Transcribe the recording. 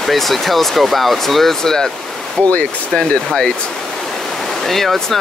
Basically telescope out, so there's that fully extended height. And you know, it's